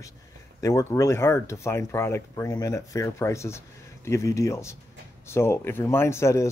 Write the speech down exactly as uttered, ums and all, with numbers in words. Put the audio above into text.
They work really hard to find product, bring them in at fair prices to give you deals. So if your mindset is